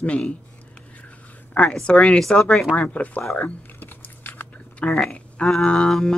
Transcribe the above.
Me. All right, so we're going to celebrate and we're going to put a flower. All right.